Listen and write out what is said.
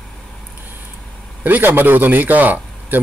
ทีนี้กลับมาดูตรงนี้ก็จะ